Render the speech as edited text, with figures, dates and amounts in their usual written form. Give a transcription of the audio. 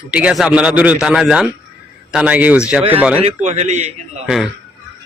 ঠিক আছে, আপনারা দ্রুত থানায় যান, থানায় গিয়ে ওসি সাহেবকে বলেন। হ্যাঁ।